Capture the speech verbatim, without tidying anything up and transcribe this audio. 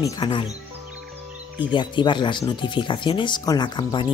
Mi canal y de activar las notificaciones con la campanita.